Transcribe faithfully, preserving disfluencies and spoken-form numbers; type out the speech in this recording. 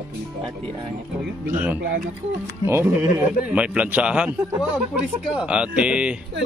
Ate Ani po. Ayun. Binaplano ko. Oh, may plantsahan. Wag, pulis ka. Ate.